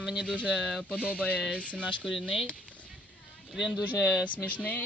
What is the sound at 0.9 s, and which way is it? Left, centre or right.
Speech, left.